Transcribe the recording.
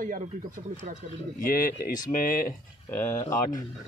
आरोपी कब से पुलिस ये इसमें 8।